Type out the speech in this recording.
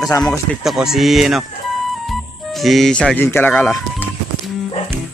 Kasama ko sa TikTok ko si Sergeant Kalakala.